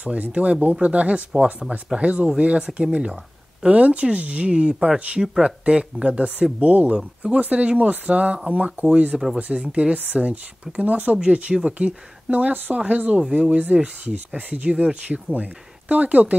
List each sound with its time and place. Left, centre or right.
0.0 s speech: right
9.1 s speech: centre
9.7 s speech: right